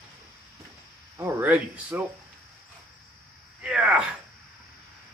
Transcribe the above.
Alrighty, so yeah.